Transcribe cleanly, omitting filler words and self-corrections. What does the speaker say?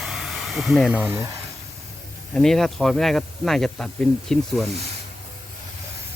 โอ้แน่นอนเลย อันนี้ถ้าถอดไม่ได้ก็น่าจะตัดเป็นชิ้นส่วน